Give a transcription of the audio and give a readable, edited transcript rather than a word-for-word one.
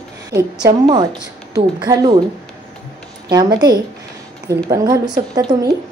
एक चम्मच तूप घालून यामध्ये तेल पण घालू शकता तुम्ही.